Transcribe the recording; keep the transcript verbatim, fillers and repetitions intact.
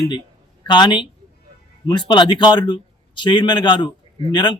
కానీ మున్సిపల్ అధికారులు, చైర్మన్ గారు నిరం.